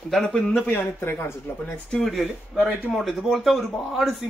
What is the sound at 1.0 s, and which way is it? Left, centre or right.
Speech, left.